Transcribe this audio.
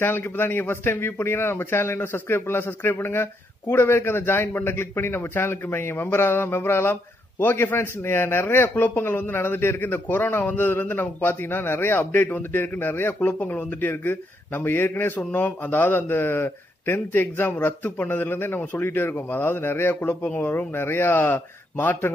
சேனலுக்கு இப்போ தான் நீங்கள் first time view பண்ணீங்கன்னா நம்ம சேனல் இன்னும் சப்ஸ்கிரைப் பண்ணலாம், சப்ஸ்கிரைப் பண்ணுங்க. கூடவே இருக்க அந்த ஜாயின் பண்ண கிளிக் பண்ணி நம்ம சேனலுக்கு மெம்பர் ஆகலாம். ஓகே ஃப்ரெண்ட்ஸ், நிறைய குழப்பங்கள் வந்து நடந்துகிட்டே இருக்கு. இந்த கொரோனா வந்ததுலேருந்து நமக்கு பார்த்தீங்கன்னா நிறைய அப்டேட் வந்துட்டே இருக்கு, நிறைய குழப்பங்கள் வந்துட்டே இருக்கு. நம்ம ஏற்கனவே சொன்னோம், அதாவது அந்த 10th exam ரத்து பண்ணதுலேருந்தே நம்ம சொல்லிகிட்டே இருக்கோம். அதாவது நிறைய குழப்பங்கள் வரும், நிறையா மாற்றங்கள்.